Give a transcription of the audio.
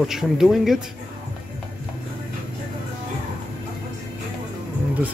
Watch him doing it. This